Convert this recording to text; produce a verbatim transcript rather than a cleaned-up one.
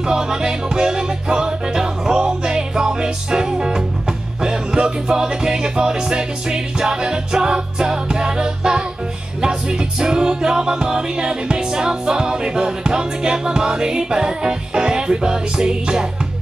Boy, my name is Willie McCoy, but down home they call me Slim. I'm looking for the king at forty-second Street, he's driving a drop top Cadillac. Last week he took all my money and it may sound funny, but I come to get my money back. Everybody say Jack.